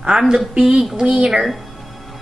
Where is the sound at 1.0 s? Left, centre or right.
Centre.